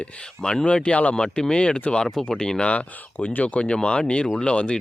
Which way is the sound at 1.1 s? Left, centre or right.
Centre.